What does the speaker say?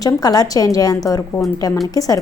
కొంచెం colour change అయ్యేంత వరకు ఉంటే మనకి.